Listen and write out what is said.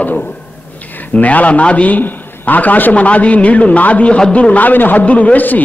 నేల నాది, ఆకాశము నాది, నీళ్లు నాది, హద్దులు నావిని హద్దులు వేసి.